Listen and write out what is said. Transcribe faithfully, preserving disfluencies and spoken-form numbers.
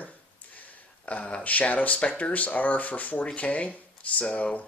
Uh, Shadow Specters are for forty K, so.